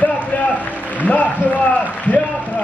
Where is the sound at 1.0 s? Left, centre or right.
Left.